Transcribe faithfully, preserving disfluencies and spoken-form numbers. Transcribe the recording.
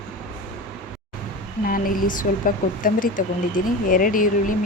ನಾನಿಲ್ಲಿ ಸ್ವಲ್ಪ ಕೊತ್ತಂಬರಿ ತೊಗೊಂಡಿದ್ದೀನಿ, ಎರಡು ಈರುಳ್ಳಿ.